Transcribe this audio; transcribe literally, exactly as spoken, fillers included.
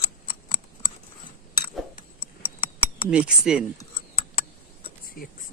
Mixing.